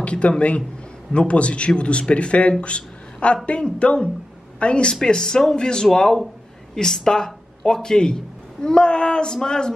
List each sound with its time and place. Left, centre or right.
0.0 s a man's voice: left
2.6 s a sound: left
3.4 s speech: left